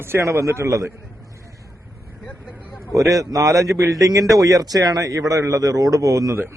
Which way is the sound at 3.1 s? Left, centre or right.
Right.